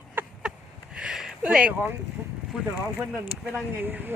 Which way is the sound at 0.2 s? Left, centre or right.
Right.